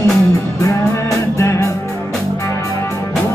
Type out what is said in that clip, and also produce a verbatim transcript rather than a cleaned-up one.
That down.